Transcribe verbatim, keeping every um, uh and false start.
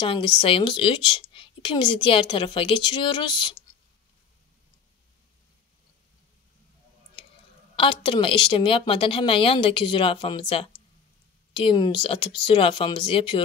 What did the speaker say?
Başlangıç sayımız üç. İpimizi diğer tarafa geçiriyoruz. Arttırma işlemi yapmadan hemen yandaki zürafamıza düğümümüzü atıp zürafamızı yapıyoruz.